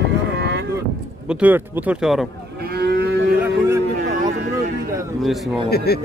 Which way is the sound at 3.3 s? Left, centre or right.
Centre.